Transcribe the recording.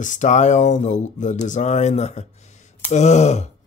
The style, the design, the ugh.